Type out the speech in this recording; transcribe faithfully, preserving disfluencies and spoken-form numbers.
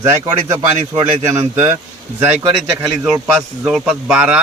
जायकवाडीचं पाणी सोडल्याच्या नंतर जायकवाडीच्या खाली जवळपास जवळपास बारा.